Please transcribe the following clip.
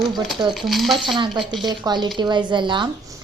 But ತುಂಬ ಚೆನ್ನಾಗಿ ಬರ್ತಿದೆ ಕ್ವಾಲಿಟಿ ವೈಸ್ ಎಲ್ಲ.